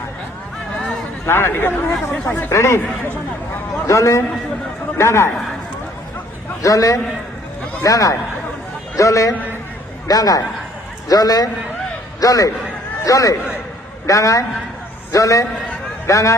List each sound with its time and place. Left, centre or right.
1.2 s speech: left
2.5 s speech: left
3.8 s speech: left
6.6 s a man's voice: left